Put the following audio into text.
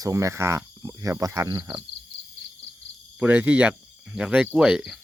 ส่งแม่ค้าแทบบ่ทันครับ ผู้ใดที่อยากได้กล้วย